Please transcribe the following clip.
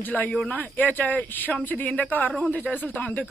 जलाई ओड़ना। एह् चाहे शमशदीन दे घर होन ते चाहे सुल्तान दे।